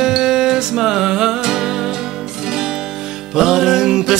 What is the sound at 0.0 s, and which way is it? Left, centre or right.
Music, right.